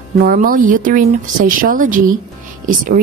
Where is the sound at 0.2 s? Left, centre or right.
Right.